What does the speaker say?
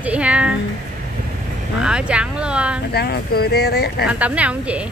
Chị ha. Ừ. Áo trắng luôn. Áo trắng cười te tét. Còn tấm nào không chị?